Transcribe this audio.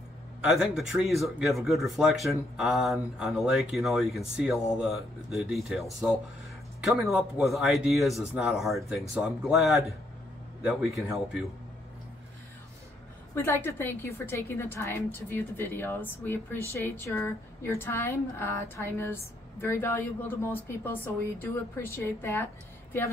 I think the trees give a good reflection on the lake. You know, you can see all the details. So coming up with ideas is not a hard thing. So I'm glad that we can help you. We'd like to thank you for taking the time to view the videos. We appreciate your time. Time is very valuable to most people, so we do appreciate that. If you have